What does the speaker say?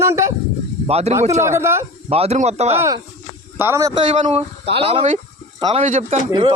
అంటే బాత్రూమ్కి వచ్చావా? బాత్రూమ్కి వస్తావా? తాళం ఎత్తావా ఇవా నువ్వు? తాళం వేయి, తాళం వేయి చెప్తాను.